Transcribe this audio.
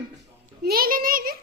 Neyle neydi?